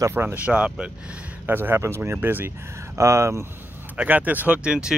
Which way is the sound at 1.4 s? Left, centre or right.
Right.